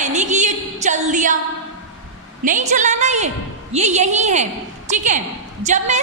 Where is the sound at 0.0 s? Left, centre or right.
Right.